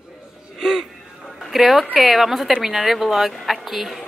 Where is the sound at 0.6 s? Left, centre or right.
Centre.